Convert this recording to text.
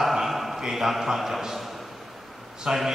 基隆传教士，西。